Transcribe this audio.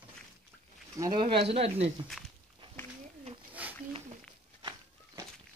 Nej, det var altså noget, den.